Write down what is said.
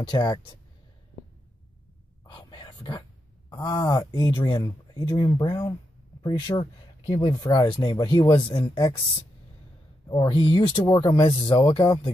Contact. Oh man, I forgot. Adrian Brown, I'm pretty sure. I can't believe I forgot his name, but he was an ex, or he used to work on Mesozoica, the